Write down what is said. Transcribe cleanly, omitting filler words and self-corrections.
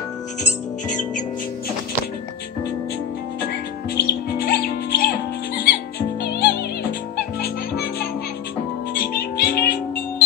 (no speech)